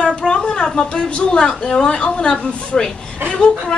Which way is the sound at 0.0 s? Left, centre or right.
Left.